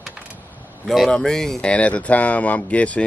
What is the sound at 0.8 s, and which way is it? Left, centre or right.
Speech, centre.